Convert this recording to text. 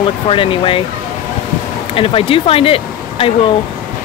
Look for it anyway. And if I do find it, I will.